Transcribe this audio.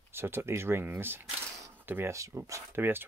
So I took these rings, WS